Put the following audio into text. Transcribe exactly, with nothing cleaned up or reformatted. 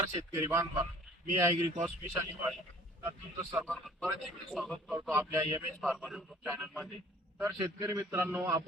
शेतकरी बांधवांनो, मी ॲग्रिकॉस विशाल हिवाळे. तर तुमचं सर्वांचं परत एकदा स्वागत करतो आपल्या M H farmer YouTube चॅनलमध्ये. तर शेतकरी मित्रांनो, आपण.